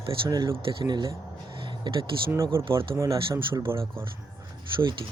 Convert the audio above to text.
পেছনের লোক দেখে নিলে এটা কৃষ্ণনগর, বর্ধমান, আসানসোল, বরাকর সইটি।